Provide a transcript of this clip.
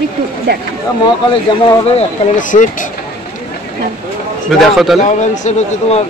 একটু দেখান। মহাকালের জামা হবে, এক কালারের সেট। দেখো তাহলে। সেট হচ্ছে তোমার।